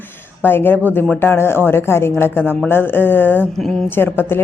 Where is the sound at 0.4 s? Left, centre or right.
Left.